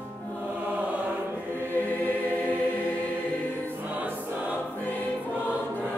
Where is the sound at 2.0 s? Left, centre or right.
Left.